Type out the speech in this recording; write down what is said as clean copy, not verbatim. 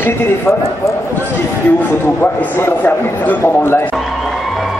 Les téléphones, tout ce qui est vidéo, photo ou quoi, essayez d'en faire une ou deux pendant le live.